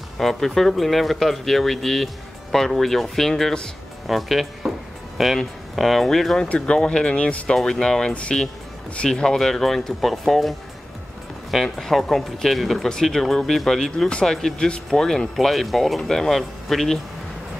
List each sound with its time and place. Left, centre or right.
0.2 s speech: centre
4.1 s music: centre
5.8 s speech: centre
6.5 s speech: left
7.5 s speech: centre
11.5 s speech: centre